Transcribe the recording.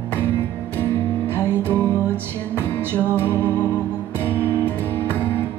太多迁就。